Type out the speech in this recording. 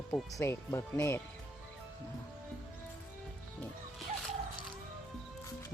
ปลุกเสกเบิกเนตร นะคะ นี่